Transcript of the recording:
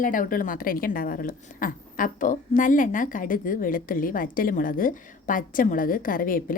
ഡൗട്ടുകൾ മാത്രമേ എനിക്ക് ഉണ്ടാവാറുള്ളൂ. അപ്പോൾ നല്ലെണ്ണ, കടുക്, വെളുത്തുള്ളി, വറ്റൽമുളക്, പച്ചമുളക്, കറിവേപ്പില.